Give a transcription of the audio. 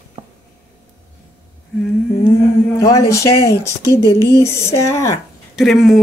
Olha, gente, que delícia! Cremoso.